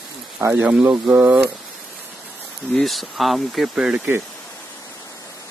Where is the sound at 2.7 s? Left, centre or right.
Centre.